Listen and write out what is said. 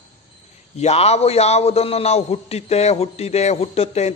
ಯಾವ ಯಾವುದನ್ನು ನಾವು ಹುಟ್ಟಿತೆ, ಹುಟ್ಟಿದೆ, ಹುಟ್ಟುತ್ತೆ.